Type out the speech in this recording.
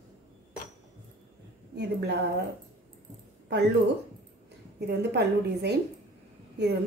இது பல்லு, இது வந்து பல்லு டிசைன். இது வந்து.